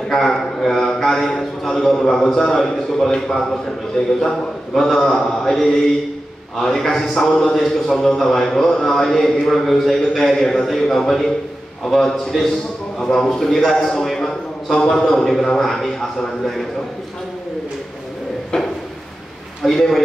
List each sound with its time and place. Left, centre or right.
0.1 s a man's voice: centre
4.0 s a man's voice: left
4.7 s a man's voice: centre
6.6 s a man's voice: centre
19.6 s a man's voice: centre